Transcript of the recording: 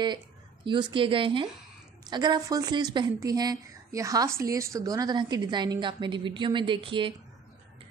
Use किए गए हैं। अगर आप फुल स्लीव्स पहनती हैं या हाफ स्लीव्स तो दोनों तरह की डिज़ाइनिंग आप मेरी वीडियो में देखिए।